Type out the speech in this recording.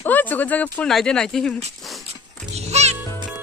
O, chuko jaga phone naide naide him.